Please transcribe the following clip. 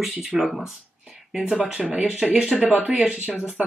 Puścić vlogmas. Więc zobaczymy. Jeszcze debatuję, jeszcze się zastanawiam.